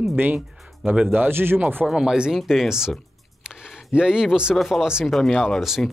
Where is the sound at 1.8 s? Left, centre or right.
Centre.